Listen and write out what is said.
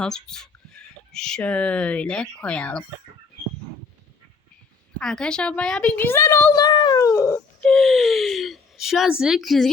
Şöyle koyalım. Arkadaşlar, bayağı bir güzel oldu. Şu an size.